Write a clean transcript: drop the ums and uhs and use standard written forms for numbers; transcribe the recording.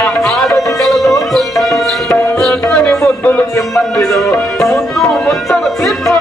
ఆడది కలదో కొంచెం ముద్దులు ఇమ్మందిరో ముద్దు ముచ్చట తీర్చ.